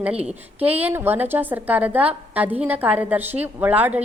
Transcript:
ನಲ್ಲಿ ಕೆಎನ್ ವನಜಾ ಸರ್ಕಾರದ ಅಧೀನ ಕಾರ್ಯದರ್ಶಿ ಒಳಾಡಳಿತ.